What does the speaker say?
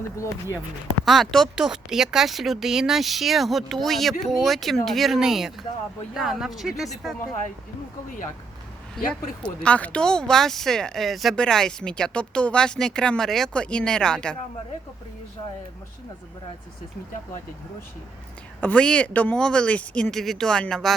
Не було об'ємним. А, тобто якась людина ще готує Да, двірник, потім да, двірник. Да, бо я, Да, навчитись люди допомагають. Ну, коли як? Як приходиться. А хто у вас забирає сміття? Тобто у вас не Крамареко і не Рада? Крамареко приїжджає, машина забирає це все сміття, платять гроші. Ви домовились індивідуально.